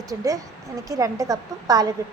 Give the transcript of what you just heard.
എനിക്ക് 2 കപ്പ് പാല് കിട്ടി.